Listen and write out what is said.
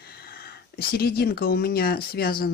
Серединка у меня связана.